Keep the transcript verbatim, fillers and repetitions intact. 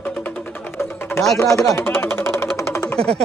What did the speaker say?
नाच नाच नाच।